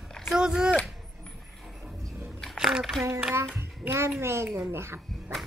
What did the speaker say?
上手。これはラーメンのね、葉っぱ。